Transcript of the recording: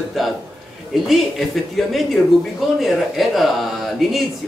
E lì effettivamente il Rubicone era l'inizio.